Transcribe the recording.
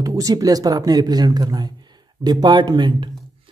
तो उसी प्लेस पर आपने रिप्रेजेंट करना है। डिपार्टमेंट।